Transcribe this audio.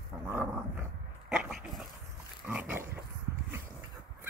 (no speech)